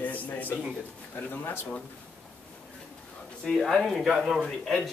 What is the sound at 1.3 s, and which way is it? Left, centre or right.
Speech, left.